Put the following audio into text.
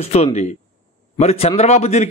తెలుస్తోంది. మరి చంద్రబాబు దీనికి